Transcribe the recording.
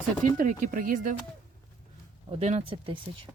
Це фільтр, який проїздив 11 тисяч.